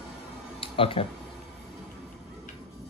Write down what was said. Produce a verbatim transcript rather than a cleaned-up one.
Okay.